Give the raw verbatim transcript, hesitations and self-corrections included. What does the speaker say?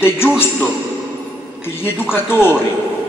È giusto che gli educatori